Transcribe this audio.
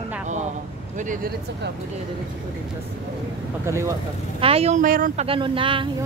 Na ako. Oo. Pwede diretso ka, pwede diretso ka dito. Pagkaliwa ka. Ah, yung mayroon pa ganun na. Yung